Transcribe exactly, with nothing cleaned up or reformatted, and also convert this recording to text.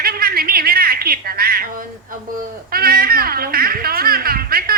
ก็พันในมีเวลาคิดอะนะ เอาเอาเบอร์ เพราะว่า แม่ฮักลงให้ สามโต เอฟ ซี เราต้องไป